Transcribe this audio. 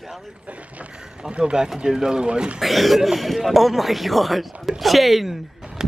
I'll go back and get another one. Oh my gosh. Jaden.